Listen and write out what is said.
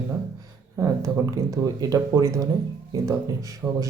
না, হ্যাঁ, তখন কিন্তু এটা পরিধানে কিন্তু আপনি সহবাসে।